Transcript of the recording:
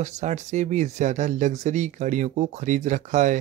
60 से भी ज़्यादा लग्जरी गाड़ियों को खरीद रखा है।